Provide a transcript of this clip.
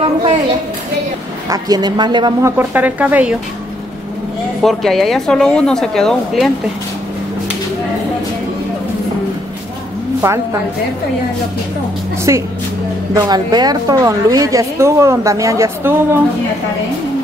Vamos a ella. ¿A quienes más le vamos a cortar el cabello? Porque allá ya solo uno se quedó, un cliente. Falta. Alberto ya lo quitó. Sí. Don Alberto, don Luis ya estuvo, don Damián ya estuvo.